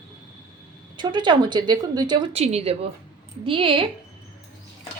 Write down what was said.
ছোটো চামচে দেখুন 2 চামচ চিনি দেব। দিয়ে।